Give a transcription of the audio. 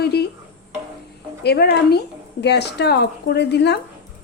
তৈরি। এবার আমি গ্যাসটা অফ করে দিলাম।